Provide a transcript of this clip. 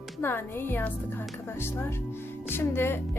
Naneyi yazdık arkadaşlar. Şimdi.